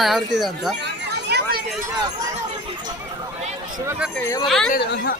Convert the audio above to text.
ಯಾವ ರೀತಿ ಇದೆ ಅಂತ.